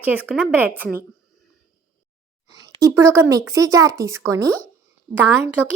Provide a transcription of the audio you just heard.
చేసుకున్న బ్రెడ్స్ని. ఇప్పుడు ఒక మిక్సీ జార్ తీసుకొని దాంట్లోకి.